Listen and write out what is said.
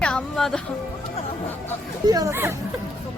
안 맞아. 미안하다.